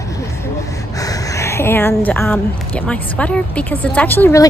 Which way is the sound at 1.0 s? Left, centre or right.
Centre.